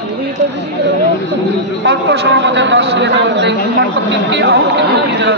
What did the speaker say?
অল্প সময়ের মধ্যে 10 সেকেন্ডের মধ্যে মাত্র 3টি আউট কিন্তু।